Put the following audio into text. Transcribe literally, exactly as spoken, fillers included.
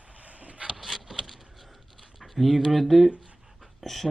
Livre deux.